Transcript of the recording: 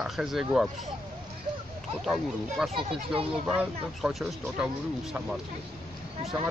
სახეზე გვაქვს ტოტალური უპასუხისმგებლობა და სხვა შორის ტოტალური უსამართლობა.